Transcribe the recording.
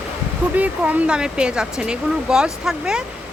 খুবই কম দামে পেয়ে যাচ্ছেন। এগুলোর গজ থাকবে।